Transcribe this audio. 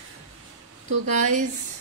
तो गाइस।